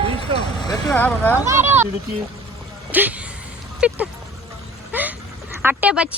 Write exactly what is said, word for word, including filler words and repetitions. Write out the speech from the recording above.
అట్టే బచ్చి.